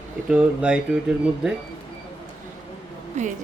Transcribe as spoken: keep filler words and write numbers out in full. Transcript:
এটা লাইট ওয়েটের মধ্যে। এই যে।